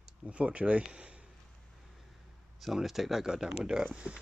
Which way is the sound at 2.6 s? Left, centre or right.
Centre.